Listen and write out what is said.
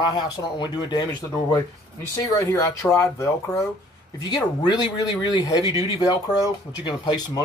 My house, I don't want to do any damage to the doorway. And you see right here, I tried Velcro. If you get a really, really, really heavy-duty Velcro, which you're going to pay some money.